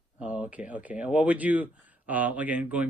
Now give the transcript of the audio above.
Oh, okay, okay. And what would you, again, going